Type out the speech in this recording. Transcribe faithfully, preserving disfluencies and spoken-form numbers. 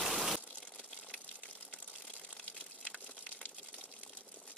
(no speech)